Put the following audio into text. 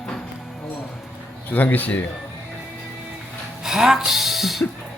주상기 씨.